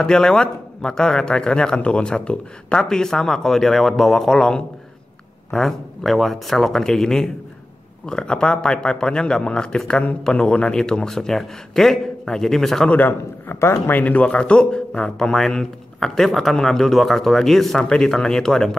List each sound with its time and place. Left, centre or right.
0.0 s a man's voice: centre
2.9 s speech: centre
4.3 s a man's voice: centre
11.1 s speech: centre
13.5 s speech: left
13.9 s speech: left
14.3 s a man's voice: left
15.1 s speech: centre
17.8 s speech: centre